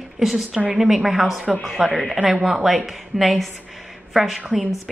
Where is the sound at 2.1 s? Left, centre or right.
Centre.